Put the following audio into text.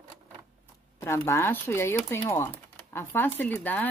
Pra baixo, e aí eu tenho, ó, a facilidade.